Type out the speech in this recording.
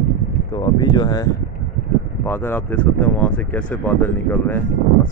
तो अभी जो है बादल आप देख सकते हैं वहाँ से कैसे बादल निकल रहे हैं।